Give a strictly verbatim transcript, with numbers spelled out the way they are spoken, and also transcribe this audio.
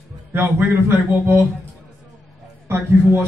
Yeah, we're gonna play one more. Thank you for watching.